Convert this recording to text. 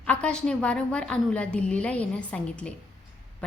आकाशने वारंवार अनुला दिल्लीला येण्यास सांगितले. पण.